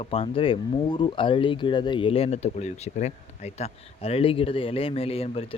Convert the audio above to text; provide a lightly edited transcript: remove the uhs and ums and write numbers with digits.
ಅಂದರೆ 3 ಅರಳಿ ಗಿಡದ ಎಲೆಯನ್ನು ತಗೊಳ್ಳಿ ವೀಕ್ಷಕರೇ, ಆಯಿತಾ? ಅರಳಿ ಗಿಡದ ಎಲೆಯ ಮೇಲೆ ಏನು ಬರೀತೀರ?